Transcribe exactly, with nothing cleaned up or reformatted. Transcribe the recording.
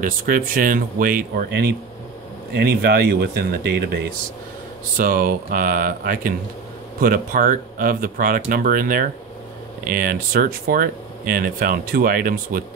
Description, weight, or any any value within the database. So uh, I can put a part of the product number in there and search for it, and it found two items with